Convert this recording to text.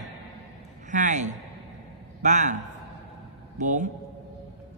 2, 3, 4.